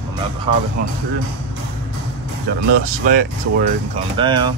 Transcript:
I'm out the Holly Hunter here. Got enough slack to where it can come down.